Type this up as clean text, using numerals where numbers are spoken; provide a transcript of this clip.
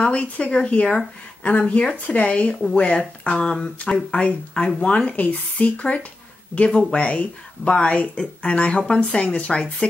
Holly Tigger here, and I'm here today with, I won a secret giveaway by, and I hope I'm saying this right,